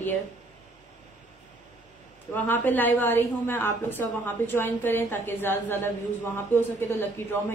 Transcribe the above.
वहां पे लाइव आ रही हूं मैं, आप लोग सब वहां पे ज्वाइन करें ताकि ज्यादा से ज्यादा व्यूज वहां पे हो सके। तो लकी ड्रॉ में।